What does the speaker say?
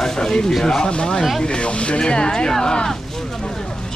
这毋是杀肉的。